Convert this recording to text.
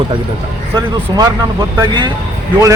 ಗೊತ್ತಾಗಿದೆ ಅಂತ? ಸರ್, ಇದು ಸುಮಾರು ನನಗೆ ಗೊತ್ತಾಗಿ 7.